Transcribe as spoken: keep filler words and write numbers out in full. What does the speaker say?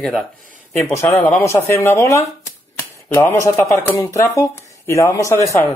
Quedar. Bien, pues ahora la vamos a hacer una bola, la vamos a tapar con un trapo y la vamos a dejar.